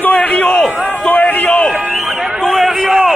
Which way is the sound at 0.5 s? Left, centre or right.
Centre.